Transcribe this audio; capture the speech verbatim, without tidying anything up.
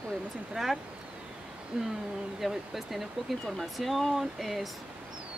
Podemos entrar, mm, ya pues tiene poca información, es.